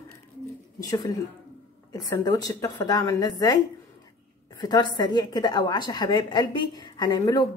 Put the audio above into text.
نشوف السندوتش التحفة ده عملناه إزاي. فطار سريع كده أو عشاء حبايب قلبي هنعمله.